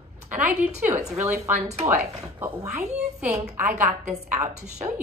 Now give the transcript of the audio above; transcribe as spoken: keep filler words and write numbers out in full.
And I do too, it's a really fun toy. But why do you think I got this out to show you?